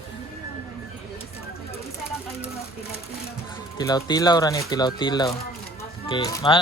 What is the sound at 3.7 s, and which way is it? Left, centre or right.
A man's voice, centre.